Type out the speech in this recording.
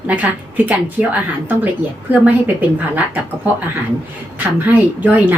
นะคะ คือการเคี้ยวอาหารต้องละเอียดเพื่อไม่ให้ไปเป็นภาระกับกระเพาะอาหารทำให้ย่อยนาน